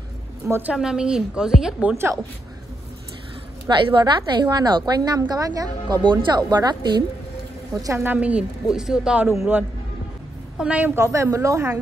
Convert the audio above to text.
150.000, có duy nhất 4 chậu. Loại brat này hoa nở quanh năm các bác nhé. Có 4 chậu brat tím, 150.000, bụi siêu to đùng luôn. Hôm nay em có về một lô hàng.